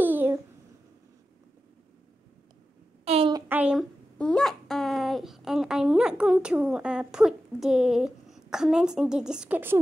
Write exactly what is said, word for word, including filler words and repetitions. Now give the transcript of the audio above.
And I'm not uh, and I'm not going to uh, put the comments in the description.